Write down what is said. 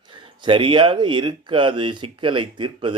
சரியாக இருக்காது சிக்கலை தீர்ப்பது.